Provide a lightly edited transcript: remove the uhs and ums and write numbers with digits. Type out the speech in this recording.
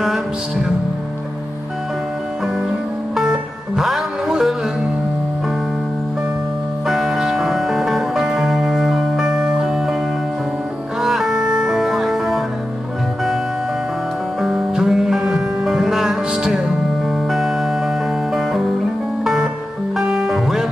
I'm still, I'm willing. And I'm still.